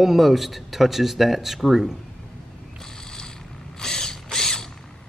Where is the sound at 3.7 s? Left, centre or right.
Centre.